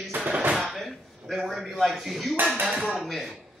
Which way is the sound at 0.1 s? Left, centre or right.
Right.